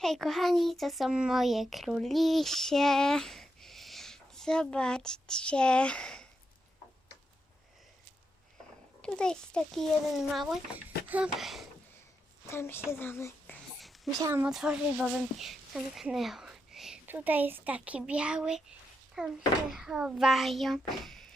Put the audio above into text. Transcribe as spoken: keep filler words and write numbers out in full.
Hej kochani, to są moje królisie. Zobaczcie. Tutaj jest taki jeden mały. Hop. Tam się zamyka. Musiałam otworzyć, bo bym zamknęła. Tutaj jest taki biały. Tam się chowają.